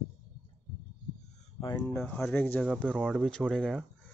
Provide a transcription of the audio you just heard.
And हर एक जगह पे रॉड भी छोड़े गया।